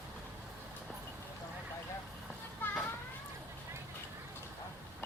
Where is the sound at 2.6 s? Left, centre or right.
Left.